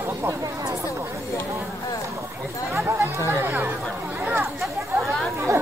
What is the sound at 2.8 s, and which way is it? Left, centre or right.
Speech, right.